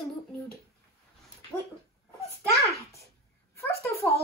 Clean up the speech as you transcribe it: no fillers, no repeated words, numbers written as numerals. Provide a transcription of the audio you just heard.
Absolute nudity. Wait, who's that? First of all,